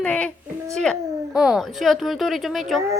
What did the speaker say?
네, 지우야, 지우야 돌돌이 좀 해줘.